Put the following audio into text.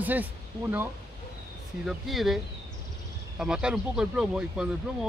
Entonces uno, si lo quiere, amacar un poco el plomo, y cuando el plomo